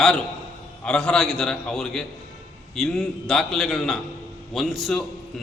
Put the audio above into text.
ಯಾರು ಅರ್ಹರಾಗಿದ್ದಾರೆ ಅವರಿಗೆ ದಾಖಲೆಗಳನ್ನ ಒನ್ಸು.